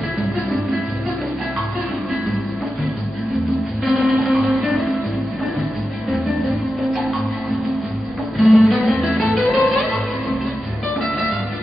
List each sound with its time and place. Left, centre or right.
3.3 s music: centre
6.0 s music: centre
8.4 s music: centre